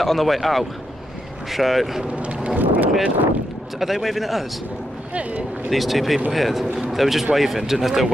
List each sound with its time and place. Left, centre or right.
0.0 s speech: centre
2.1 s vehicle: right
2.6 s a sound: right
3.8 s speech: centre
5.7 s speech: centre